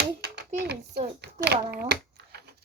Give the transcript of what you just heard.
꽤 있어요. 꽤 많아요.